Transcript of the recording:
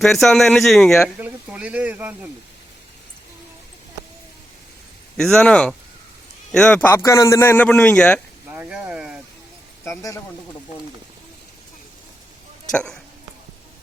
பெருசா வந்தா என்ன செய்வீங்க? எங்களுக்கு தொழிலே இதான் சொல்லு. இதுதானோ? ஏதோ பாப்கார்ன் வந்துன்னா என்ன பண்ணுவீங்க? நாங்க சந்தையில கொண்டு கொடுப்போம்.